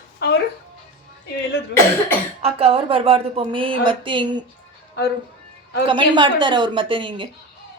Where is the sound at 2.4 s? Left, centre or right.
Right.